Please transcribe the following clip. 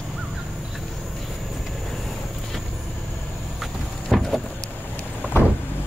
(no speech)